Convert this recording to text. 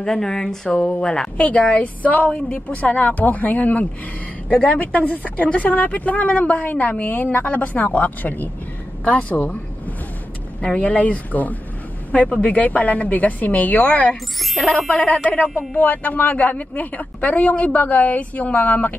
Ganun. So, wala. Hey guys, so hindi po sana ako ngayon gagamit ng sasakyan kasi ang lapit lang naman ng bahay namin. Nakalabas na ako actually. Kaso, na-realize ko, may pabigay pala na bigas si Mayor. Kailangan pala natin ng pagbuhat ng mga gamit ngayon. Pero yung iba guys, yung mga